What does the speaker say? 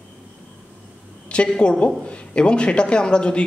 check করব এবং সেটাকে আমরা যদি